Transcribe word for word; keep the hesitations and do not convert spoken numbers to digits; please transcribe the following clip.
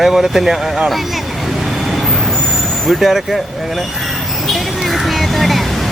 പോലെ തന്നെ ആണോ? വീട്ടുകാരൊക്കെ എങ്ങനെ? വീട്ടുകാരൊക്കെ നല്ല സ്നേഹത്തോടെ.